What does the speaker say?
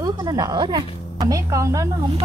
Ướt nó nở ra. Mấy con đó nó không có.